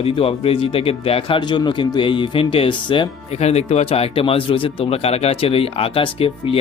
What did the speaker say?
অদিতি অপরাজিতাকে দেখার জন্য কিন্তু এই ইভেন্টে এসছে। এখানে দেখতে পাচ্ছ আরেকটা মানুষ রয়েছে। তোমরা কারা কারা চেনো এই আকাশকে? ফুলি।